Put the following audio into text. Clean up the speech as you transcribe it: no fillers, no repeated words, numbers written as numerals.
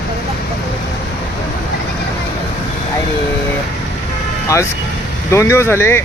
काय रे? आज 2 दिवस झाले.